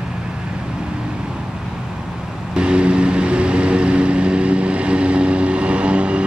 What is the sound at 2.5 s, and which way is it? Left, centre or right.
Vehicle, right.